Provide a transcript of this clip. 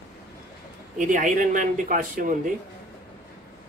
ఇది iron man the costume ఉంది.